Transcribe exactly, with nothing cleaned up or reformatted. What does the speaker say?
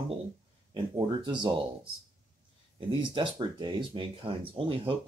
And order dissolves. In these desperate days, mankind's only hope.